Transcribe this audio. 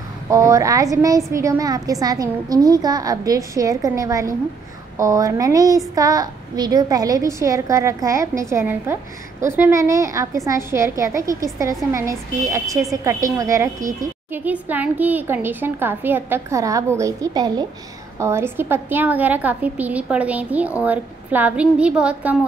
और आज मैं इस वीडियो में आपके साथ इन्हीं का अपडेट शेयर करने वाली हूँ। और मैंने इसका वीडियो पहले भी शेयर कर रखा है अपने चैनल पर, तो उसमें मैंने आपके साथ शेयर किया था कि किस तरह से मैंने इसकी अच्छे से कटिंग वगैरह की थी, क्योंकि इस प्लांट की कंडीशन काफ़ी हद तक ख़राब हो गई थी पहले और इसकी पत्तियां वगैरह काफ़ी पीली पड़ गई थी और फ्लावरिंग भी बहुत कम हो।